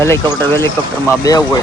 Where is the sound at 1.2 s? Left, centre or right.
Centre.